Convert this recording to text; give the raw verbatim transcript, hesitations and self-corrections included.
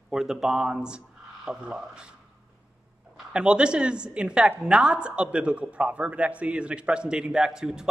or the bonds of love. And while this is, in fact, not a biblical proverb, it actually is an expression dating back to